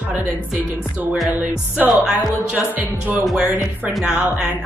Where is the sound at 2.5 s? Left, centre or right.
Right.